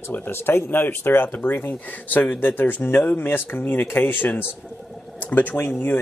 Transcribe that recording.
With us. Take notes throughout the briefing so that there's no miscommunications between you.